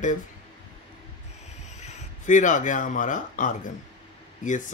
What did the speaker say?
फिर आ गया हमारा आर्गन। ये।